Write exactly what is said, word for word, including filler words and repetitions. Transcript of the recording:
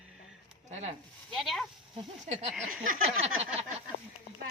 ใช่แหละ เดี๋ยวเดี๋ยว